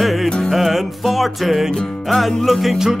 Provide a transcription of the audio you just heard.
And farting and looking through.